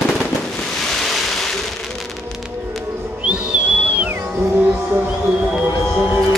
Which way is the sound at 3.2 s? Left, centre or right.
Centre.